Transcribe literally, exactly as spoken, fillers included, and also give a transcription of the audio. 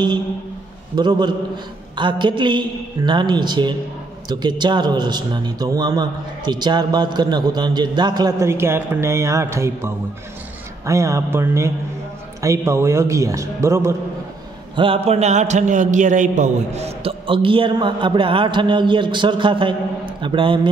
બરોબર, આ કેટલી નાની છે? તો કે ચાર વર્ષ નાની. તો હું આમાંથી ચાર બાદ કરી નાખું તો જે દાખલા તરીકે આપણને અહીંયા આઠ આપ્યા હોય, અહીંયા આપણને આપ્યા હોય અગિયાર, બરોબર. હવે આપણને આઠ અને અગિયાર આપ્યા હોય તો અગિયારમાં આપણે આઠ અને અગિયાર સરખા થાય. આપણે અહીંયા.